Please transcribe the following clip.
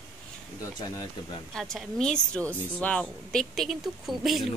এটা চায়নার একটা ব্র্যান্ড। আচ্ছা, মিস রোজ, ওয়াও, দেখতে কিন্তু খুবই।